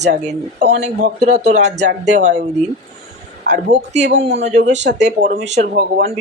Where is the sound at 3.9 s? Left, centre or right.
Right.